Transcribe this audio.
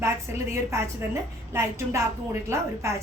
Back സൈഡിൽ ഈ ഒരു പാച്ച് തന്നെ ലൈറ്റും ഡാർക്കും കൂടിയിട്ടുള്ള ഒരു പാച്ച്.